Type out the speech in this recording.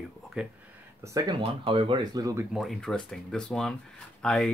Okay, the second one, however, is a little bit more interesting. This one, I